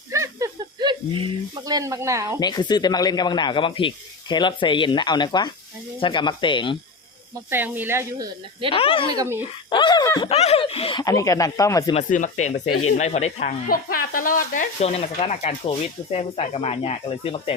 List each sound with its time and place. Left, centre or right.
0.1 s snake: centre
2.4 s speech: centre
7.3 s speech: centre
8.7 s speech: left
9.1 s speech: centre
9.6 s speech: centre
11.9 s speech: left
12.6 s speech: left
13.0 s speech: left